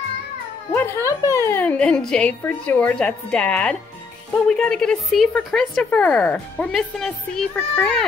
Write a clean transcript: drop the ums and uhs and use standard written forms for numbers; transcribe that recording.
What happened? And J for George, that's Dad. But we got to get a C for Christopher. We're missing a C for Chris.